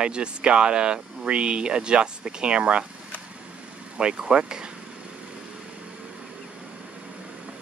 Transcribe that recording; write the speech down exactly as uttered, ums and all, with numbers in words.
I just gotta readjust the camera right quick.